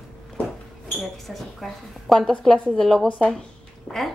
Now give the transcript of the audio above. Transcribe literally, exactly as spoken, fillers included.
Y aquí está su casa. ¿Cuántas clases de lobos hay? ¿Eh?